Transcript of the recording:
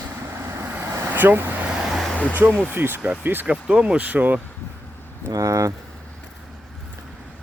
У чому фішка? Фішка в тому, що